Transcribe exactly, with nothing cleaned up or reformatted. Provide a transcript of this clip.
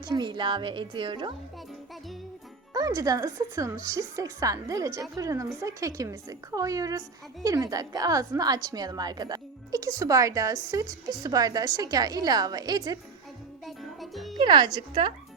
Kekimi ilave ediyorum. Önceden ısıtılmış yüz seksen derece fırınımıza kekimizi koyuyoruz. yirmi dakika ağzını açmayalım arkadaşlar. iki su bardağı süt, bir su bardağı şeker ilave edip birazcık da